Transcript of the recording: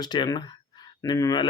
ದೃಷ್ಟಿಯನ್ನು ನಿಮ್ಮ ಮೇಲೆ.